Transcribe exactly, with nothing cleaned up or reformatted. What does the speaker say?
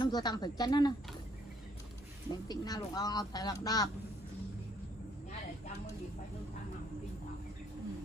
យកតាំងពីចិនណាណាបងតិចណាលោកអងឲ្យផ្លែឡដប់ ញ៉ាំចាំមើលវាបាច់លោកតាមមកពី។